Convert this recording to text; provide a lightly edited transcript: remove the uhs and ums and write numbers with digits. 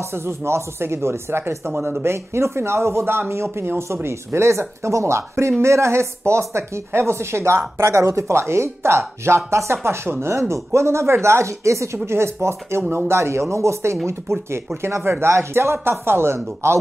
Dos nossos seguidores. Será que eles estão mandando bem? E no final eu vou dar a minha opinião sobre isso, beleza? Então vamos lá. Primeira resposta aqui é você chegar pra garota e falar: eita, já tá se apaixonando? Quando na verdade esse tipo de resposta eu não daria. Eu não gostei muito, por quê? Porque na verdade, se ela tá falando algo